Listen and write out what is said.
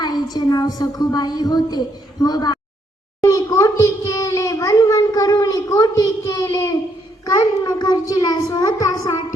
आईचे नाव सखुबाई होते व कोटी केले वनवन करुणी कोटी केले, कर्ण खर्चिला स्वतःसाठी.